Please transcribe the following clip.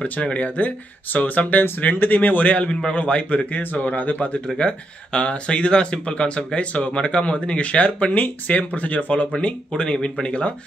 பிரச்சனை கிடையாது. So sometimes ரெண்டுத்தையுமே ஒரே ஆள் வின் பண்ண கூட வாய்ப்பு இருக்குது. ஸோ நான் அது பார்த்துட்டு இருக்கேன். ஸோ இதுதான் simple concept guys. So மறக்காம வந்து நீங்கள் ஷேர் பண்ணி same ப்ரொசீஜரை ஃபாலோ பண்ணி கூட நீங்கள் வின் பண்ணிக்கலாம்.